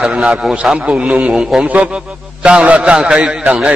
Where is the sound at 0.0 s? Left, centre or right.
Centre.